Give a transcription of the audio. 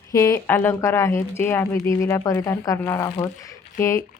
हे अलंकार आहेत जे आम्ही देवीला परिधान करणार आहोत. हे.